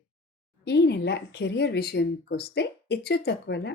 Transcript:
ఈ నెల కెరియర్ విషయానికి వస్తే హెచ్చు తక్కువల.